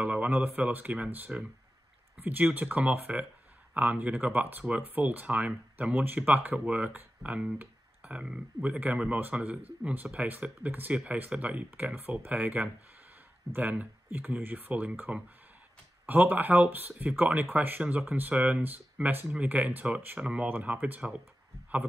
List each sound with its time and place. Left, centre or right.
0.0 s speech: centre
20.4 s speech: right